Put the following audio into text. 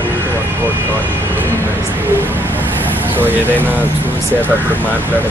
Work out కాదు ఇప్పుడు పరిస్థితి. సో ఏదైనా చూసేటప్పుడు మాట్లాడే.